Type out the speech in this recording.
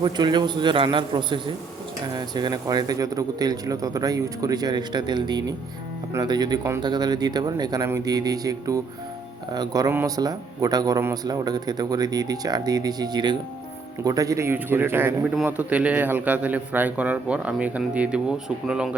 এরপর চলে যাবো সোজা রান্নার প্রসেসে। সেখানে কড়াইতে যতটুকু তেল ছিল ততটাই ইউজ করেছি, আর এক্সট্রা তেল দিইনি। আপনাদের যদি কম থাকে তাহলে দিতে পারেন। এখানে আমি দিয়ে দিয়েছি একটু গরম মশলা, গোটা গরম মশলা, ওটাকে থেতো করে দিয়ে দিয়েছি। আর দিয়ে দিয়েছি জিরে, গোটা জিরে ইউজ করেছি। জিরেটা 1 মিনিট মতো তেলে হালকা তেলে ফ্রাই করার পর আমি এখানে দিয়ে দেবো শুকনো লঙ্কা।